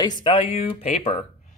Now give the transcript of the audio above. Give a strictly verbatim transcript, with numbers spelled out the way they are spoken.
Face value paper.